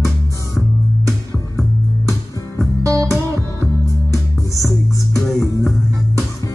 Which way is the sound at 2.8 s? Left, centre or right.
Right.